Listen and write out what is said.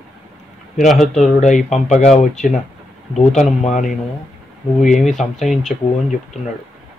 విరహతుడై పంపగా వచ్చిన దూతనమ్మా నేను, నువ్వు ఏమీ సంశయించకు అని చెప్తున్నాడు.